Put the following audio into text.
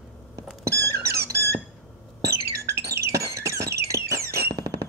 (no speech)